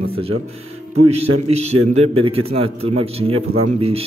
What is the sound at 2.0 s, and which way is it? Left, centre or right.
Speech, right.